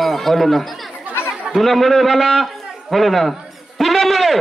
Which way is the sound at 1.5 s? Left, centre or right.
Centre.